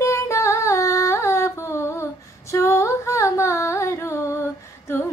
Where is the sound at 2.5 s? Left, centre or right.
Left.